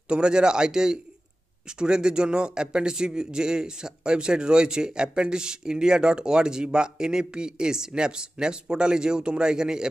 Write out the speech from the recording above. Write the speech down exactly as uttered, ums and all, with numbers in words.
তোমরা যারা আইটিআই স্টুডেন্টদের জন্য অ্যাপ্রেন্টিসশিপ যে ওয়েবসাইট রয়েছে apprentice India dot ORG বা এনএপিএস ন্যাপস ন্যাপস পোর্টালে যেও তোমরা এখানে।